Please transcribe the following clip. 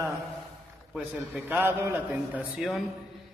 Pues el pecado, la tentación.